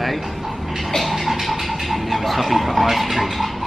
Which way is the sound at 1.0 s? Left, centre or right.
Centre.